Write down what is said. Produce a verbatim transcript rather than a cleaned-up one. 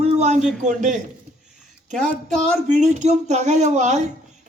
உள்வாங்கிக் கொண்டு கேட்டார் பிணிக்கும் தகையவாய்.